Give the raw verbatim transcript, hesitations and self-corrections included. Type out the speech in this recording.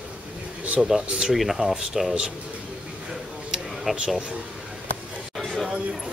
So that's three and a half stars. Hats off.